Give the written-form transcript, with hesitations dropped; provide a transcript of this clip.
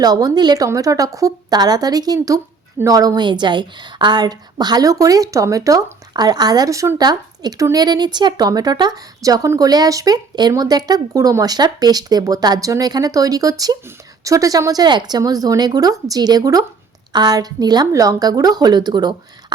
লবণ দিলে টমেটোটা খুব তাড়াতাড়ি কিন্তু নরম হয়ে যায়। আর ভালো করে টমেটো আর আদা রসুনটা একটু নেড়ে নিচ্ছি। আর টমেটোটা যখন গলে আসবে এর মধ্যে একটা গুঁড়ো মশলার পেস্ট দেবো। তার জন্য এখানে তৈরি করছি ছোটো চামচের 1 চামচ ধনে গুঁড়ো, জিরে গুঁড়ো আর নিলাম লঙ্কা গুঁড়ো, হলুদ গুঁড়ো।